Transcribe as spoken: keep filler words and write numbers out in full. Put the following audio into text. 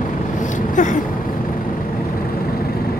نعم.